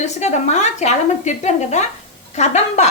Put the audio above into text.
తెలుసు కదమ్మా, చాలామంది చెప్పాను కదా, కదంబ.